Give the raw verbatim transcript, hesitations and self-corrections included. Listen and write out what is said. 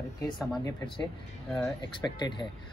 के सामान्य फिर से एक्सपेक्टेड है।